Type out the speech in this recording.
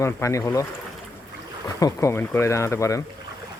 পানি হলো কমেন্ট করে জানাতে পারেন।